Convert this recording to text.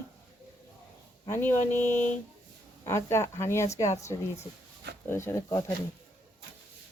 হানি বানি, আচ্ছা হানি আজকে আশ্রয় দিয়েছে, তোদের সাথে কথা নেই।